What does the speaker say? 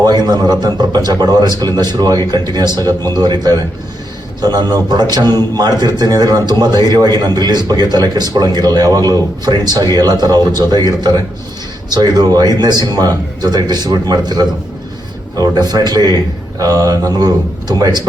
ಅವಾಗಿಂದ ನಾನು ರತನ್ ಪ್ರಪಂಚ ಬಡವರ ಸ್ಕೂಲಿಂದ ಶುರುವಾಗಿ ಕಂಟಿನ್ಯೂಸ್ ಆಗಿ ಅದು ಮುಂದುವರಿತಾ ಇದೆ. ಸೊ ನಾನು ಪ್ರೊಡಕ್ಷನ್ ಮಾಡ್ತಿರ್ತೀನಿ ಅಂದರೆ ನಾನು ತುಂಬ ಧೈರ್ಯವಾಗಿ ನಾನು ರಿಲೀಸ್ ಬಗ್ಗೆ ತಲೆ ಕೆಡಿಸ್ಕೊಳ್ಳೋಂಗಿರಲ್ಲ. ಯಾವಾಗಲೂ ಫ್ರೆಂಡ್ಸ್ ಆಗಿ ಎಲ್ಲ ಥರ ಅವ್ರ ಜೊತೆಗಿರ್ತಾರೆ. ಸೊ ಇದು ಐದನೇ ಸಿನಿಮಾ ಜೊತೆಗೆ ಡಿಸ್ಟ್ರಿಬ್ಯೂಟ್ ಮಾಡ್ತಿರೋದು. ಡೆಫಿನೆಟ್ಲಿ ನನಗೂ ತುಂಬ ಎಕ್ಸ್ಪೆಕ್ಟ್.